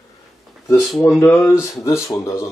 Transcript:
This one does, this one doesn't.